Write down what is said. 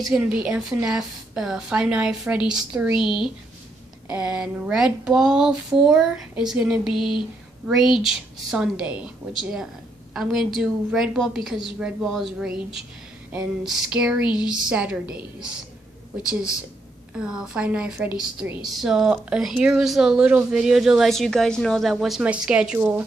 It's going to be FNF, Five Nights at Freddy's 3, and Red Ball 4 is going to be Rage Sunday, which I'm going to do Red Ball because Red Ball is Rage, and Scary Saturdays, which is Five Nights at Freddy's 3. So here was a little video to let you guys know that what's my schedule.